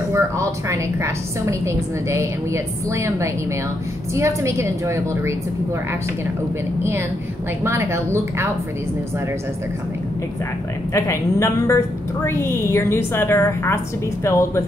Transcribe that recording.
We're all trying to crash so many things in the day and we get slammed by email. So you have to make it enjoyable to read so people are actually going to open and, like Monica, look out for these newsletters as they're coming. Exactly. Okay, number 3, your newsletter has to be filled with